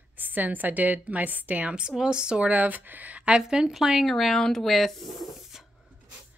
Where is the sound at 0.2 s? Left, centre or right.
Right.